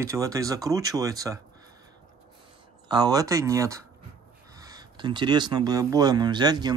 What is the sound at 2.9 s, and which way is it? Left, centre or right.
Speech, centre.